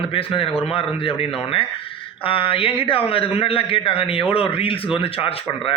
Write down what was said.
வந்து பேசுனது எனக்கு ஒரு மாதிரி இருந்துச்சு அப்படின்ன உடனே என்கிட்ட அவங்க அதுக்கு முன்னாடிலாம் கேட்டாங்க, நீ எவ்வளோ ரீல்ஸுக்கு வந்து சார்ஜ் பண்ணுற?